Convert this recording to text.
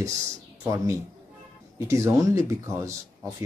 This for me. It is only because of